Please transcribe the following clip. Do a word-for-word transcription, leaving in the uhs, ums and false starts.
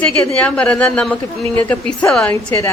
ഉച്ചയ്ക്ക് ഞാൻ പറയുന്നത് നമുക്ക് നിങ്ങൾക്ക് പിസ്സ വാങ്ങിച്ചു തരാം.